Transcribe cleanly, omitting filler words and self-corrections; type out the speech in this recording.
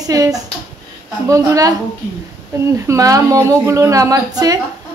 শেষ বন্ধুরা, মা মোমোগুলো নামাচ্ছে।